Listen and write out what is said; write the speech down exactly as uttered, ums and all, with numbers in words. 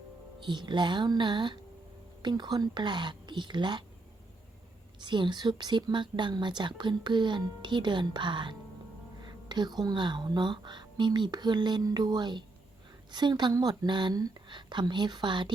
อีกแล้วนะ เป็นคนแปลกอีกแล้ว เสียงซุบซิบมักดังมาจากเพื่อนๆที่เดินผ่าน เธอคงเหงาเนาะไม่มีเพื่อนเล่นด้วย ซึ่งทั้งหมดนั้นทำให้ฟ้าที่